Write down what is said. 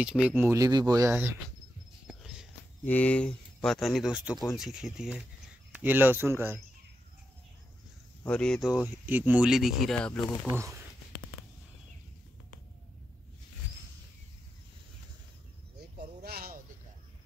बीच में एक मूली भी बोया है। ये पता नहीं दोस्तों कौन सी खेती है, ये लहसुन का है। और ये तो एक मूली दिख ही रहा है आप लोगों को।